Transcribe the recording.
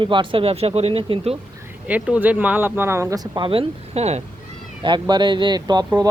পার্টসের ব্যবসা করি না, কিন্তু A to Z মাল আপনারা আমার কাছে পাবেন। হ্যাঁ, একবারে যে টপ।